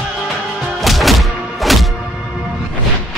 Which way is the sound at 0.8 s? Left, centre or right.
Centre.